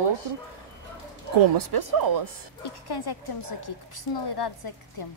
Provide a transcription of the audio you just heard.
Outro, como as pessoas. E que cães é que temos aqui? Que personalidades é que temos?